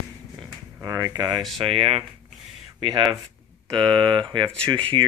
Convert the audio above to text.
Alright guys, so yeah, we have two heaters.